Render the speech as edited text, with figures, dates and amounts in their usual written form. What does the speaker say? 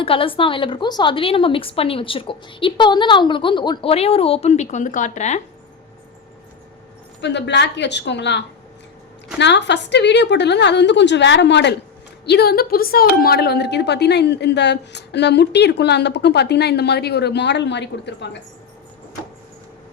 Colours தான் available இருக்கும். So அதுவே நம்ம மிக்ஸ் பண்ணி வச்சுருக்கோம். இப்போ வந்து நான் உங்களுக்கு வந்து ஒரே ஒரு ஓப்பன் பிக் வந்து காட்டுறேன். இப்போ இந்த பிளாக் வச்சுக்கோங்களா. நான் ஃபஸ்ட்டு வீடியோ போட்டதுலேருந்து அது வந்து கொஞ்சம் வேறு மாடல். இது வந்து புதுசாக ஒரு மாடல் வந்திருக்கு. இது பார்த்தீங்கன்னா இந்த இந்த முட்டி இருக்கும்ல, அந்த பக்கம் பார்த்தீங்கன்னா இந்த மாதிரி ஒரு மாடல் மாதிரி கொடுத்துருப்பாங்க.